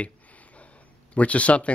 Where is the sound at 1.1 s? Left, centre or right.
Left.